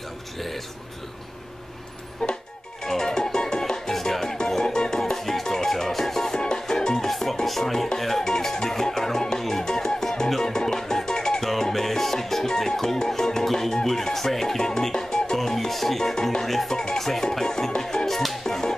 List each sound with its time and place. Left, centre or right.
2.2 s music: centre
7.1 s music: centre